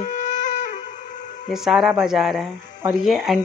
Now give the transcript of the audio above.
ये सारा बाज़ार है और ये।